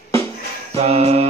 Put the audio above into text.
Sa.